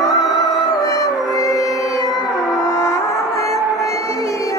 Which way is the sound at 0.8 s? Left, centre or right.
Left.